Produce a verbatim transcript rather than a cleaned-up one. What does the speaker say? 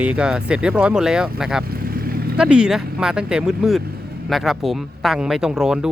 นี้ก็เสร็จเรียบร้อยหมดแล้วนะครับ ก็ดีนะ มาตั้งแต่มืดๆนะครับผมตั้งไม่ต้องร้อนด้วย